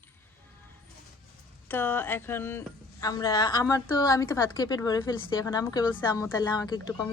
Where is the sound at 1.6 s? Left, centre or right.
Centre.